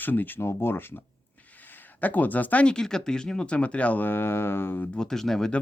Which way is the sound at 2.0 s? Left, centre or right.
Left.